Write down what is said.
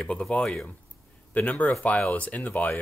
The volume. The number of files in the volume.